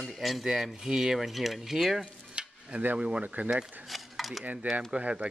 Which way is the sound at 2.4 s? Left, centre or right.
Right.